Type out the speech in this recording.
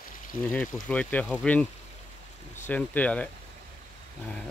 Ni hei Pu Hruaite hovin Sentea leh.